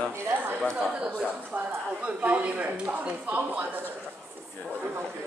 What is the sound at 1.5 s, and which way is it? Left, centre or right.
Speech, right.